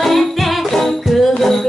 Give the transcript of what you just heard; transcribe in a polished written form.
えて空腹。